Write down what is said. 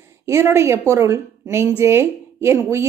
இதனுடைய பொருள், நெஞ்சே, என் உயிர்.